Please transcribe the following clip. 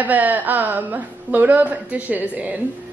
I have a load of dishes in.